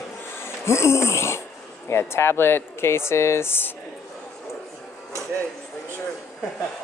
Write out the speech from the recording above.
We got tablet cases. Okay, just making sure.